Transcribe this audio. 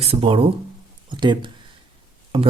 বড়, অতএব আমরা।